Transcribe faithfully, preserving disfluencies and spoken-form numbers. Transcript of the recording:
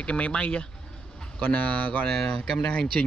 Cái máy bay nhá. Còn à, gọi là camera hành trình.